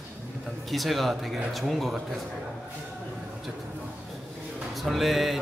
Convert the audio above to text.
일단 기세가 되게 좋은 것 같아서 어쨌든 설레.